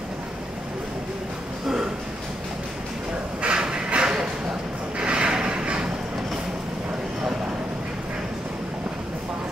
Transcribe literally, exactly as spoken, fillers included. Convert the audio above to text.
(no speech)